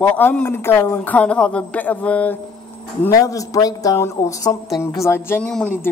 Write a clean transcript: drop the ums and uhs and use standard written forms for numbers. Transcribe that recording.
Well, I'm going to go and kind of have a bit of a nervous breakdown or something, because I genuinely do.